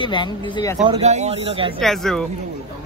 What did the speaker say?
और गाइस कैसे हो?